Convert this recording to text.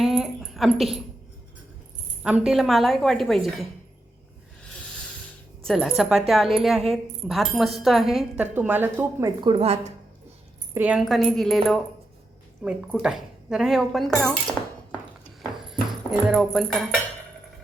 आमटी, आमटीला मला एक वाटी पाहिजे की. चला, चपात्या आलेल्या आहेत, भात मस्त आहे. तर तुम्हाला तूप मेथकूट भात प्रियांकाने दिलेलं मेथकूट आहे. जरा हे ओपन करा हो. हे जरा ओपन करा.